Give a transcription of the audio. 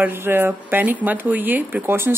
और पैनिक मत होइए, प्रिकॉशंस।